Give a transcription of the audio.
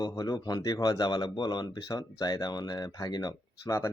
হ'লেও ভণ্টিৰ ঘৰত যাব লাগিব অলপমান পিছত যাই, তাৰমানে ভাগিনক চোলা এটা।